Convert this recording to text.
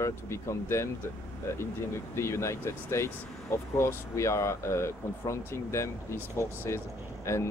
To be condemned in the United States. Of course, we are confronting them, these forces, and.